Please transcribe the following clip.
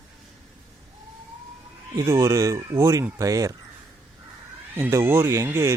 இது ஒரு ஊரின் பெயர். இந்த ஊர் எங்கே